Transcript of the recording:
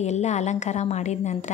ಎಲ್ಲ ಅಲಂಕಾರ ಮಾಡಿದ ನಂತರ.